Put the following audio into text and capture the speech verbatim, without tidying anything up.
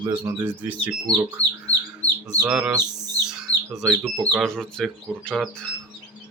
Приблизно десь двісті курок. Зараз зайду, покажу цих курчат.